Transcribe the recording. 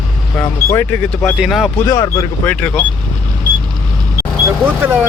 இப்போ நம்ம போயிட்டுருக்கிறது பார்த்தீங்கன்னா புது ஹார்பருக்கு போயிட்டுருக்கோம். இந்த பூத்தில்.